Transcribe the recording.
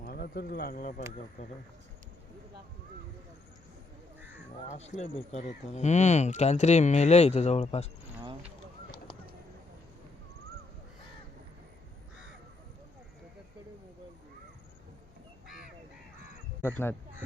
मला तरी लागला पाहिजे होता रे. वासले बेकार येतो ना. काहीतरी मेलंय इथं जवळपास. हा. नाहीत.